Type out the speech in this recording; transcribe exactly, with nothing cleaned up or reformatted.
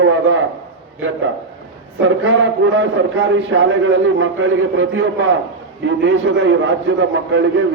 ಘಟ್ಟ. ಸರ್ಕಾರ ಕೂಡ ಸರ್ಕಾರಿ ಶಾಲೆಗಳಲ್ಲಿ ಮಕ್ಕಳಿಗೆ, ಪ್ರತಿಯೊಬ್ಬ ಈ ದೇಶದ, ಈ ರಾಜ್ಯದ ಮಕ್ಕಳಿಗೆ.